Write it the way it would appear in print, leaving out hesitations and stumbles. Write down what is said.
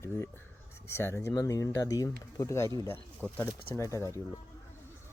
ഇത് ശരം ചുമ്മാ നീണ്ട അധികം പോയിട്ട് കാര്യമില്ല, കൊത്തടുപ്പിച്ചുണ്ടായിട്ടേ കാര്യമുള്ളൂ.